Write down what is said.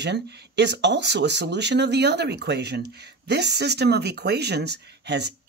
Is also a solution of the other equation. This system of equations has